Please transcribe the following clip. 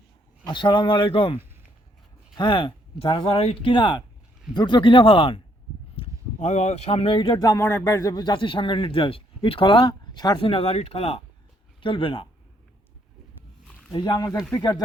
আসসালামু আলাইকুম। হ্যাঁ, যারা যারা ইট কিনার দ্রুত কিনে ফেলান। সামনে ইটের দাম অনেক বেড়ে যাবে, জাতিসংঘের নির্দেশ, ইট খোলা ৩,৫০০ ইট খোলা চলবে না। এই যে আমাদের পিকেট।